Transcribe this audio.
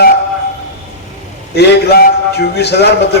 1,24,000 मतं.